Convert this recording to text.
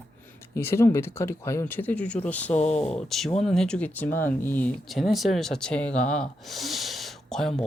이 세종메디칼이 과연 최대 주주로서 지원은 해주겠지만 이 제넨셀 자체가 과연 뭐